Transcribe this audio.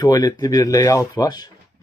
Tuvaletli bir layout var.